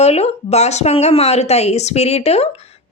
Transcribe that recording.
బాష్పంగా మారుతాయి. స్పిరిట్.